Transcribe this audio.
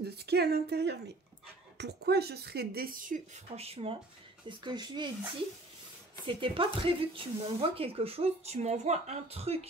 De ce qu'il y a à l'intérieur. Mais pourquoi je serais déçue, franchement? Est-ce que je lui ai dit, c'était pas prévu que tu m'envoies quelque chose, tu m'envoies un truc.